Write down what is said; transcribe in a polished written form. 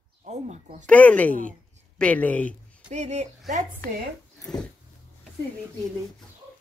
Oh my gosh. Billy. Billy. Billy, that's it. Silly Billy.